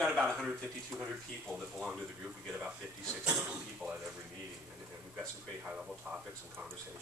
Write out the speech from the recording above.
Got about 150, 200 people that belong to the group. We get about 50, 60 people at every meeting, and we've got some pretty high-level topics and conversations.